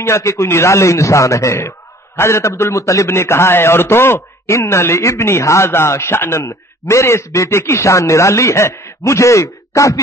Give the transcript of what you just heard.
दुनिया के कोई निराले इंसान है। हजरत अब्दुल मुत्तलिब ने कहा है और तो इन्ना लिइब्नी हाज़ा शानन, मेरे इस बेटे की शान निराली है, मुझे काफी।